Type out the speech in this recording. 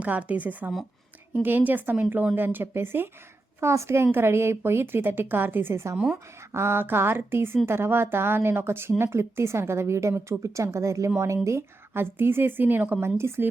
Car తీసేసాము. ఇంకేం చేస్తాం ఇంట్లో ఉండి అని చెప్పేసి ఫాస్ట్గా ఇంకా రెడీ అయిపోయి 3:30 కార్ తీసేసాము. ఆ కార్ తీసిన తర్వాత నేను ఒక చిన్న క్లిప్ తీసాను కదా, వీడియో మీకు చూపించాను కదా ఎర్లీ మార్నింగ్ది. అది తీసేసి నేను ఒక మంచి స్లీప్.